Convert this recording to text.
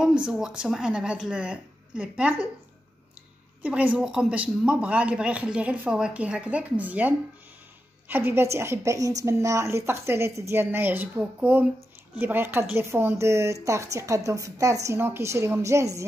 زوقتهم أنا بهاد les perles. اللي بغى يزوقهم باش ما بغى، اللي بغى يخلي غير الفواكه هكذاك مزيان. حبيباتي أحبائي، نتمنى les tartelettes ديالنا يعجبوكم. اللي بغى يقاد les fonds de tarte يقادهم في الدار، sinon كيشريهم جاهزين.